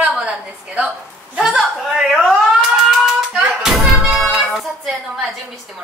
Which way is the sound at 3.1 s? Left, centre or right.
Centre.